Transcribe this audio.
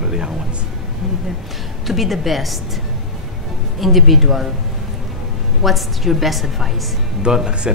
The young ones. Okay. To be the best individual, what's your best advice? Don't accept.